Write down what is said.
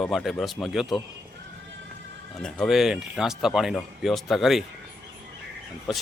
માટે બસમાં ગયો હતો અને હવે નાસ્તા પાણીનો વ્યવસ્થા કરી અને પછી.